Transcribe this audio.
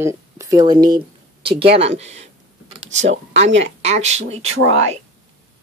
Didn't feel a need to get them. So I'm going to actually try.